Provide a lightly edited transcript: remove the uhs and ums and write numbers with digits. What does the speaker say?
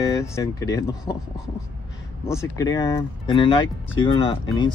Sigan queriendo. No se crean. Denle like, síganla en Instagram.